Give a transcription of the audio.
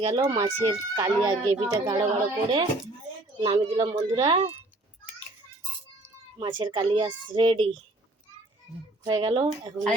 গেল মাছের কালিয়া, গ্রেভিটা গাঢ় গাঢ় করে নামিয়ে দিলাম বন্ধুরা। মাছের কালিয়া রেডি হয়ে গেল এখন।